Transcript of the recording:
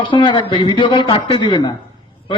সবসময় রাখবে, video call কাটতে দিবে না।